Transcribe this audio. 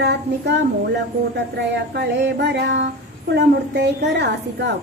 ఆత్మిక మూలకూటత్రయ కళేబర కులమూర్తైక రాశిక.